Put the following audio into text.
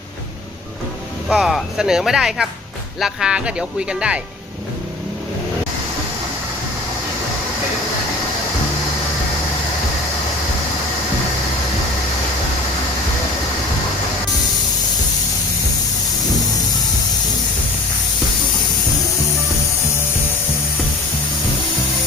ก็เสนอมาได้ครับ ราคาก็เดี๋ยวคุยกันได้